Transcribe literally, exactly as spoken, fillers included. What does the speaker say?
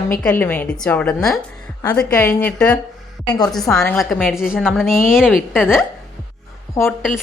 അമ്മിക്കല്ല് മേടിച്ചു അവിടുന്ന്. അത് കഴിഞ്ഞിട്ട് കുറച്ച് സാധനങ്ങളൊക്കെ മേടിച്ച ശേഷം നമ്മൾ നേരെ വിട്ടത് ഹോട്ടൽ.